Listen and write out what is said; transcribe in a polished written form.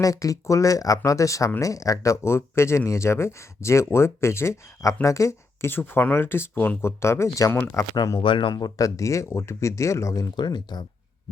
এখানে ক্লিক করলে আপনাদের সামনে একটা ওয়েব পেজে নিয়ে যাবে, যে ওয়েব পেজে আপনাকে কিছু ফর্মালিটিস পূরণ করতে হবে, যেমন আপনার মোবাইল নম্বরটা দিয়ে ওটিপি দিয়ে লগ ইন করে নিতে হবে।